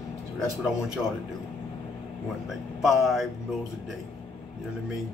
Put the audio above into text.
So that's what I want y'all to do. Want like 5 meals a day. You know what I mean?